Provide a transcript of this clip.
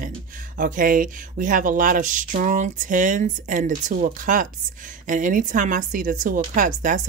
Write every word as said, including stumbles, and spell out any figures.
Okay, we have a lot of strong tens and the Two of Cups. And anytime I see the Two of Cups, that's